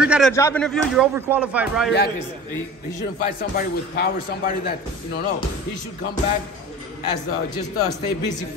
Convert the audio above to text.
Heard that at a job interview, you're overqualified, right? Yeah, because he shouldn't fight somebody with power, somebody that, you know, no. He should come back as just stay busy.